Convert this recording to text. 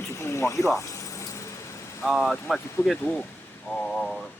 주풍공방 1화. 정말 기쁘게도.